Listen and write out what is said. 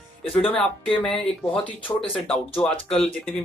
इस वीडियो में आपके मैं एक बहुत ही छोटे से डाउट, जो आजकल जितने भी